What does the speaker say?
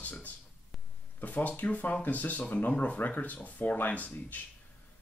It. The FASTQ file consists of a number of records of 4 lines each.